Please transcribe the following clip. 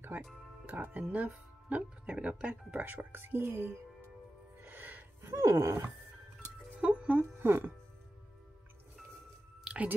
Quite got enough. Nope, there we go. Back of Brushworks. Yay. I do.